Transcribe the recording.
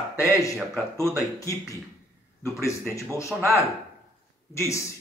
Estratégia para toda a equipe do presidente Bolsonaro, disse.